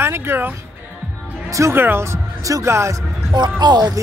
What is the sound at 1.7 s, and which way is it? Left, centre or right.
A man's voice, right.